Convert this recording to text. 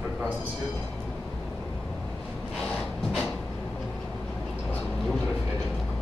Прекрасный свет. Ультрафиолет.